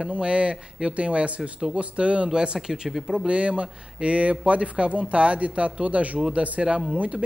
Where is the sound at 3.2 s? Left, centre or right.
Right.